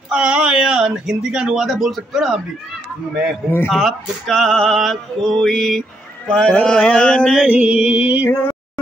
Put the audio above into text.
आया। हिंदी का अनुवाद है, बोल सकते हो ना आप भी। मैं हूँ आपका कोई पराया नहीं हूँ।